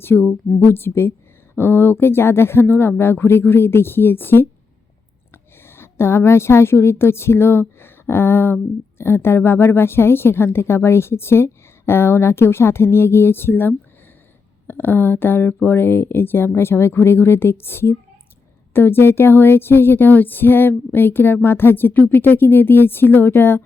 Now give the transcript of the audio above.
কিছু বুঝবে। ওকে যা দেখানোর আমরা ঘুরে ঘুরে দেখিয়েছি। তো আমার শাশুড়ি তো ছিল তার বাবার বাসায়, সেখান থেকে আবার এসেছে, ওনাকেও সাথে নিয়ে গিয়েছিলাম। তারপরে এই যে আমরা সবাই ঘুরে ঘুরে দেখছি। তো যেটা হয়েছে সেটা হচ্ছে ইকরার মাথার যে টুপিটা কিনে দিয়েছিল ওটা।